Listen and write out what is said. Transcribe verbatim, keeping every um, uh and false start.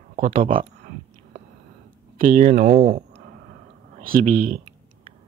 言葉っていうのを日々。